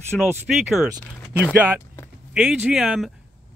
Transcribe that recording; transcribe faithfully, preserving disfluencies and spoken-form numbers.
Optional speakers. You've got A G M.